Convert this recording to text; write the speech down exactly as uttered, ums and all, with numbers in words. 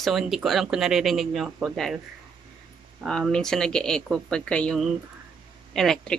So, hindi ko alam kung naririnig nyo ako dahil uh, minsan nag-e-echo pagka yung electric.